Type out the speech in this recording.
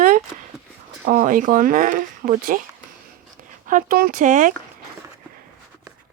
이거는 뭐지? 활동책.